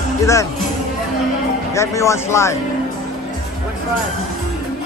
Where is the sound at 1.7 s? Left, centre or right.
Centre.